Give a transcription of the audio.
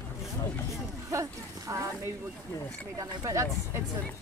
Maybe we'll be down there, but it's a.